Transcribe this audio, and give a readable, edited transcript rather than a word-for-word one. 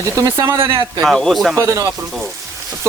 म्हणजे तुम्ही समाधानी आहात का हे हा, हो, समाधानी. उत्पादन वापरून? हो.